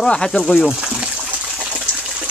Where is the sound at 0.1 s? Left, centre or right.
Centre.